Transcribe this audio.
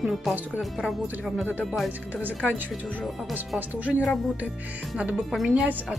Пасту, когда вы поработали, вам надо добавить. Когда вы заканчиваете уже, а у вас паста уже не работает, надо бы поменять, а